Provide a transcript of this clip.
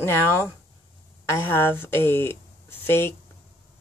Now I have a fake.